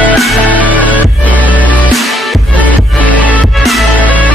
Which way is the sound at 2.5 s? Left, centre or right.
Left.